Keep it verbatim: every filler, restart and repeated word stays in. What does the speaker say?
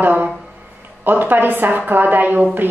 Odpady sa vkladajú pri